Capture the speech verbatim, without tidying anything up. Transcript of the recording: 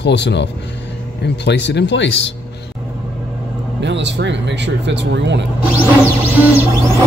Close enough. And place it in place. Now let's frame it, make sure it fits where we want it.